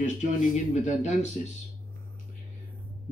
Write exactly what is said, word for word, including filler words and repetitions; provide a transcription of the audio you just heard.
Joining in with their dances.